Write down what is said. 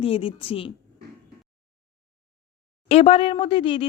দিয়ে দিচ্ছি। এবার এর মধ্যে দিয়ে